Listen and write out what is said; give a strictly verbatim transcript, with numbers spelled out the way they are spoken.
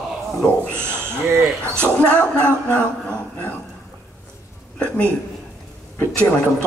Los. Yeah. So now, now, now, now, now, let me pretend like I'm talking.